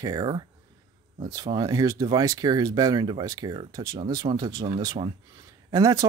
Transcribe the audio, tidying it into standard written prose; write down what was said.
Care. Let's find, here's device care, here's battery and device care. Touch it on this one, touch it on this one. And that's